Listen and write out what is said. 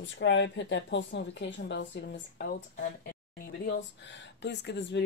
Subscribe, hit that post notification bell so you don't miss out on any videos. Please give this video